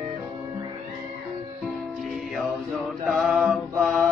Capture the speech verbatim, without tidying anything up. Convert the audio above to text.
ဒီရောစုံတော့ပါ။